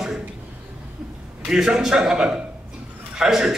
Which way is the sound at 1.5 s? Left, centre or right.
Centre.